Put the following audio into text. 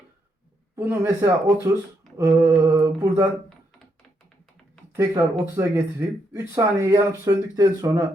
Bunu mesela 30, buradan tekrar 30'a getireyim. 3 saniye yanıp söndükten sonra.